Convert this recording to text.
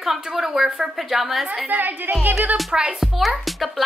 Comfortable to wear for pajamas, and I didn't give you the price for the